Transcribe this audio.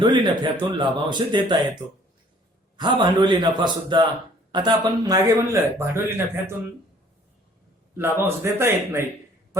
भांडवली नफ्यातून लाभांश देता येतो. हा भांडवली नफा सुद्धा आता आपण मागे म्हणलं, भांडवली नफ्यातून लाभांश देता येत नाही.